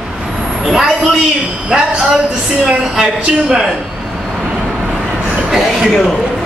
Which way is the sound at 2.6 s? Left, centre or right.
Centre.